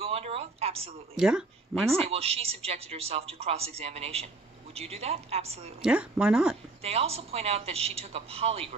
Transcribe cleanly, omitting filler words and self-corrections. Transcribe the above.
Go under oath? Absolutely. Yeah, why not? They say, well, she subjected herself to cross-examination. Would you do that? Absolutely. Yeah, why not? They also point out that she took a polygraph.